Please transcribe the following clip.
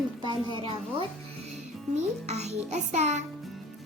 पांघरावर मी आहे असा.